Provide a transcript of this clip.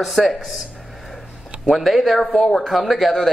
6. When they therefore were come together,